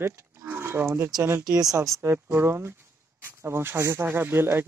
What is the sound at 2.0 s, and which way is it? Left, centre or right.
Speech, right.